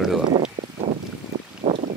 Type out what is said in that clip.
ഇടുക.